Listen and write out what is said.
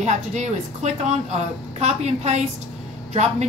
You have to do is click on, copy and paste, drop them in.